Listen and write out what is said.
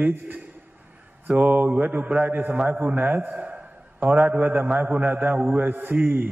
So we have to practice mindfulness. In order to have the mindfulness, then we will see.